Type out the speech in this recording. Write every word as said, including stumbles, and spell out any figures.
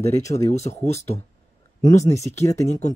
Derecho de uso justo. Unos ni siquiera tenían.